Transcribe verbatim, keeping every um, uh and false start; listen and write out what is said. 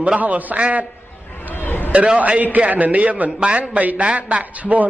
រស់ស្អាត រកអីកណនាមិនបាន បិតាដាក់ឈ្មោះ។